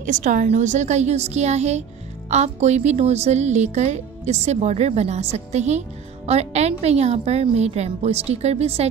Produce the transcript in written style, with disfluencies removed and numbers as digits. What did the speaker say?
Star nozzle का use किया है। आप कोई भी नोज़ल लेकर इससे बॉर्डर बना सकते हैं। और एंड में यहाँ पर मैं रैम्बो स्टिकर भी सेट।